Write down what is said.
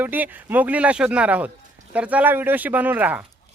शेवटी मोगलीला शोधणार आहोत. तर चला, व्हिडिओशी बनून राहा.